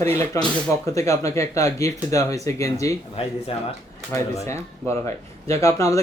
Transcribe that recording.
ইলেকট্রনিক্সের পক্ষ থেকে আপনাকে একটা গিফট দেওয়া হয়েছে, গেঞ্জি। ভাই দিয়েছে আমার। ভাই দিছে, হ্যাঁ, বড় ভাই। যাক, আপনি আমাদের।